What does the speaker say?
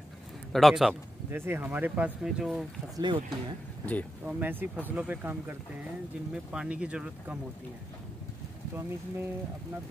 तो डॉक्टर साहब, जैसे हमारे पास में जो फसलें होती हैं जी, तो हम ऐसी फसलों पे काम करते हैं जिनमें पानी की ज़रूरत कम होती है। तो हम इसमें अपना।